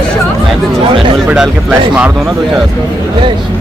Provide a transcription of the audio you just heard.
Manual पे डाल के फ्लैश मार दो ना दो चार।